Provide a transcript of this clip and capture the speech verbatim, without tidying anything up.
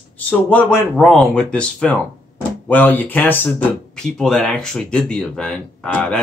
So what went wrong with this film? Well, you casted the people that actually did the event. Uh, that.